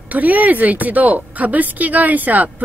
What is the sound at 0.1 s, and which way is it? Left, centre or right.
A woman's voice, right.